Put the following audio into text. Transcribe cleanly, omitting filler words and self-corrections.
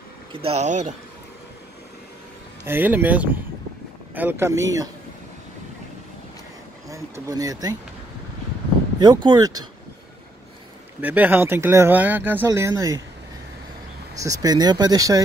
Que da hora. É ele mesmo. El Caminho. Muito bonito, hein? Eu curto. Beberrão, tem que levar a gasolina aí. Esses pneus para deixar.